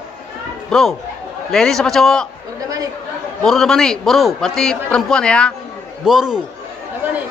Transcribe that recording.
Bro, ladies apa cowok? Boru Damanik, boru. Berarti perempuan ya. Boru.